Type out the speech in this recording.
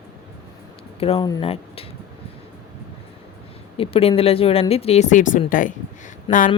Ground nut. ఇప్పుడు ఇందులో చూడండి, 3 సీడ్స్ ఉంటాయి. నార్మల్.